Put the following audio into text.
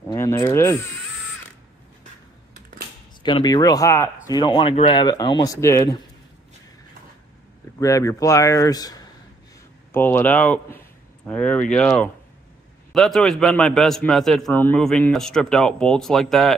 And there it is. It's gonna be real hot, so you don't want to grab it. I almost did. Grab your pliers, pull it out. There we go. That's always been my best method for removing stripped out bolts like that,